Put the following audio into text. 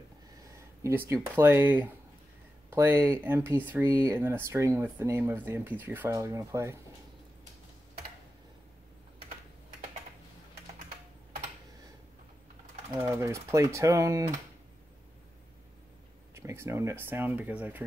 You just do play MP3, and then a string with the name of the MP3 file you want to play. There's play tone, which makes no sound because I turned